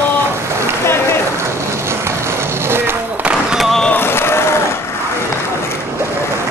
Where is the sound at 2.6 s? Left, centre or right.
Right.